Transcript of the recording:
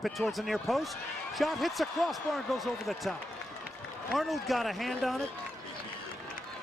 Towards the near post. Shot hits the crossbar and goes over the top. Arnold got a hand on it.